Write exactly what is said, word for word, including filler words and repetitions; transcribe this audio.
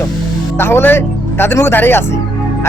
তাহলে তাদের মুখে দাঁড়িয়ে আছে।